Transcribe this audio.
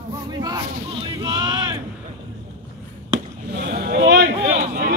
Boy!